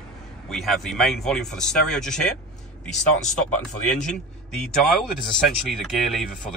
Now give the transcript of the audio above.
We have the main volume for the stereo just here, the start and stop button for the engine, the dial that is essentially the gear lever for the